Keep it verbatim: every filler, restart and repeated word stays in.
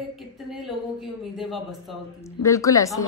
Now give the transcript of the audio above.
कितने लोगों की उम्मीदें वाबस्ता होती हैं। बिल्कुल ऐसे।